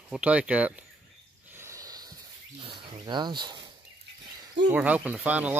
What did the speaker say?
We'll take that. Well, guys, we're hoping to find a